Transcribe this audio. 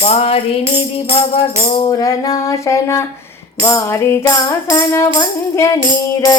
ವಾರಿನಿಧಿ ಭವ ಘೋರನಾಶನ ವಾರಿಜಾಸನ ವಂದ್ಯ ನೀರ.